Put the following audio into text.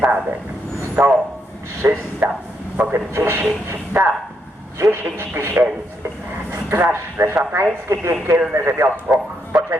Tadek. 100, 300, potem 10, tak, 10 tysięcy. Straszne, szatańskie, piekielne rzemiosło.